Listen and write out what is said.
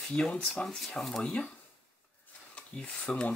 24 haben wir hier. Die 25.